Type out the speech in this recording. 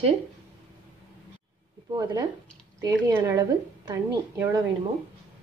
இப்போது அதில் தேவையான அளவு தண்ணி எவ்வளோ வேணுமோ.